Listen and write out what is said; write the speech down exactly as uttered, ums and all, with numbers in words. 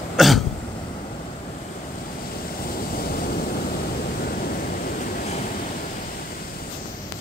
(no speech)